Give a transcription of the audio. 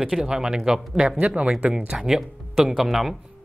Chiếc điện thoại màn hình gập đẹp nhất mà mình từng trải nghiệm, từng cầm nắm.